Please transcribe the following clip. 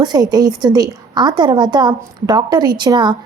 అయితే ఇస్తుంది. ఆ తర్వాత డాక్టర్ ఇచ్చిన